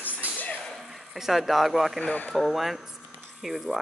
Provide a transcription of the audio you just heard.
I saw a dog walk into a pole once. He was walking.